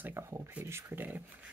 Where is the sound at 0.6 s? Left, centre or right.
Right.